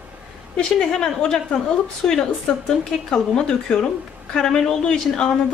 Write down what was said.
Ve şimdi hemen ocaktan alıp suyla ıslattığım kek kalıbıma döküyorum. Karamel olduğu için anında